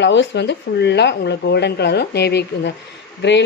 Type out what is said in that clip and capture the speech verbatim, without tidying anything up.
Blouse வந்து ஃபுல்லாக உங்களுக்கு கோல்டன் கலரும் நேவி இந்த கிரே.